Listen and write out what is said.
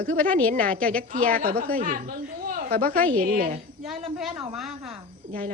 คือบ่ทันเห็นหน้าเจ้าจักเที่ยข่อยบ่เคยเห็น ข่อยบ่เคยเห็นแหม ยายลำแพนออกมาค่ะ ยาย